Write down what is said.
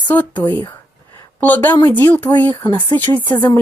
Твоїх, плодами діл Твоїх насичується земля.